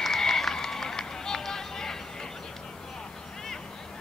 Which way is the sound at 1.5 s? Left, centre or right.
Centre.